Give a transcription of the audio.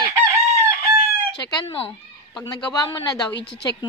Checkan mo. Pag nagawa mo na daw, i-check mo.